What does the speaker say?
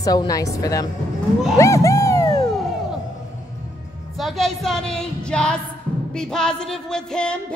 So nice for them. Woohoo! It's okay, Sonny. Just be positive with him.